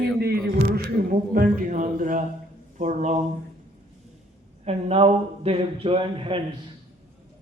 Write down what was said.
In the revolutionary movement in Andhra for long, and now they have joined hands.